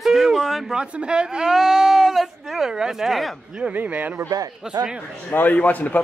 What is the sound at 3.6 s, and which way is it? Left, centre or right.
Speech, right.